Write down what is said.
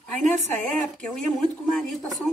Aí nessa época eu ia muito com o marido para São